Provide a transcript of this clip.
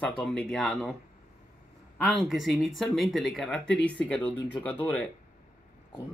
A mediano, anche se inizialmente le caratteristiche erano di un giocatore con